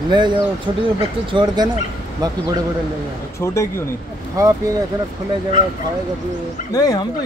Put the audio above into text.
ले जाओ, छोटे छोटे बच्चे छोड़ के ना, बाकी बड़े बड़े ले जाओ। छोटे क्यों नहीं? खा पिएगा इतना खुले जगह खाएगा पिएगा। नहीं, हम तो।